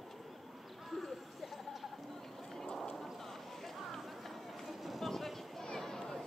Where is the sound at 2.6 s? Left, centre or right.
Centre.